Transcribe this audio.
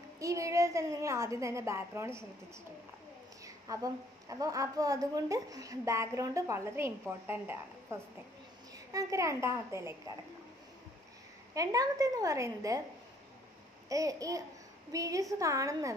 ഈ വീഡിയോയിൽ തന്നെ നിങ്ങൾ ആദ്യം തന്നെ ബാക്ക്ഗ്രൗണ്ട് ശ്രദ്ധിച്ചിട്ടുണ്ടാകും. അപ്പോൾ അതുകൊണ്ട് ബാക്ക്ഗ്രൗണ്ട് വളരെ ഇമ്പോർട്ടന്റ് ആണ്. First thing. നമുക്ക് രണ്ടാമത്തേലേക്ക് കടക്കാം. രണ്ടാമത്തേന്ന് പറയുന്നത് ഈ വീഡിയോസ് കാണുന്നവർ.